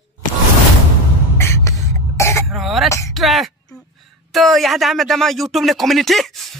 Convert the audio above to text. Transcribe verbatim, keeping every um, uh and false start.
ତ ଇହାଦେ ଆମେ ଦେମା ୟୁଟ୍ୟୁବ ନେ କମ୍ୟୁନିଟି।